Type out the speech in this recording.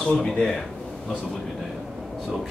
Supposed to be there. Not supposed to be there. So.